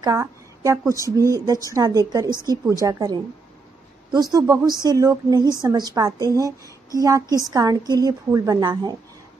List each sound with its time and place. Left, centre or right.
0.0 s a woman's voice: centre